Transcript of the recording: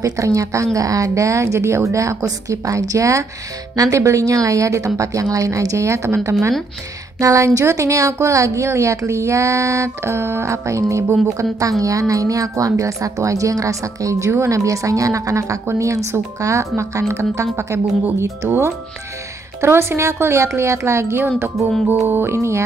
Tapi ternyata nggak ada, jadi ya udah aku skip aja. Nanti belinya lah ya di tempat yang lain aja ya teman-teman. Nah lanjut, ini aku lagi lihat-lihat apa ini, bumbu kentang ya. Nah ini aku ambil satu aja yang rasa keju. Nah biasanya anak-anak aku nih yang suka makan kentang pakai bumbu gitu. Terus ini aku lihat-lihat lagi untuk bumbu ini ya.